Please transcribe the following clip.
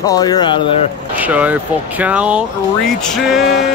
Call, you're out of there. Shohei full count, reaching.